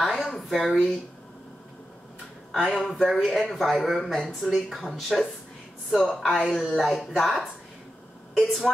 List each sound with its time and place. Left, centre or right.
0.0 s a sound: centre
0.4 s speech: centre
2.5 s speech: centre
4.4 s speech: centre
4.6 s speech: centre